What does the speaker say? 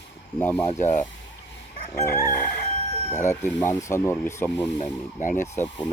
ना माझ्या घरातील माणसांवर विसंबून नाही. मी ज्ञानेश सर. पुणे.